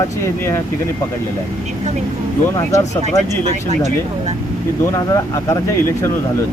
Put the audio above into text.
यांनी या ठिकाणी पकडलेलं आहे. 2017 जी इलेक्शन झाले ती 2011च्या इलेक्शनवर झालं.